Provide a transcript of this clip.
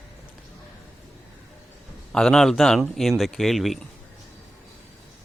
அதனால்தான் இந்த கேள்வி.